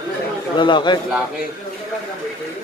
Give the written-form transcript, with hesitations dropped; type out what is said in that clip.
Lalaki. Lalaki.